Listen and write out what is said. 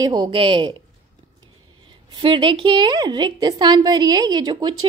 हो गए। फिर देखिए रिक्त स्थान भरिए, ये जो कुछ